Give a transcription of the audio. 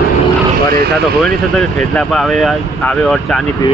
और ऐसा तो हो ही नहीं सकता कि खेतला पर आवे आवे और चाय नहीं पीवे।